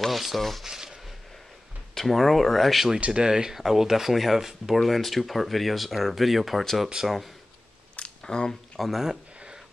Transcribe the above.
Well. So tomorrow, or actually today, I will definitely have Borderlands 2 part videos, or video parts up. So on that,